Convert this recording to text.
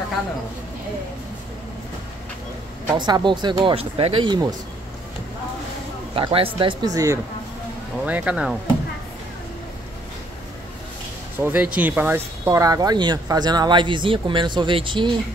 Cá não. Qual sabor que você gosta? Pega aí, moço. Tá com S10 piseiro. Não lenca não. Sorvetinho pra nós estourar agorinha. Fazendo uma livezinha, comendo sorvetinho.